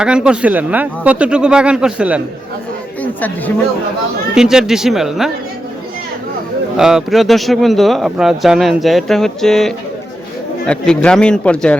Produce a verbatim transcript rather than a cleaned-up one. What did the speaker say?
বাগান করছিলেন না? কতটুকু বাগান করছিলেন? তিন চার ডিসিমেল। তিন চার ডিসিমেল না? আহ, প্রিয় দর্শকবৃন্দ, আপনারা জানেন যে এটা হচ্ছে একটি গ্রামীণ পর্যায়ের।